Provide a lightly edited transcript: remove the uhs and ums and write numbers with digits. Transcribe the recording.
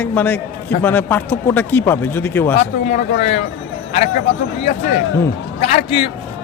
মানে কি, মানে পার্থক্যটা কি পাবে যদি কেউ আসে? পার্থক্য মনে করে আরেকটা পার্থক্য কি আছে, কার কি।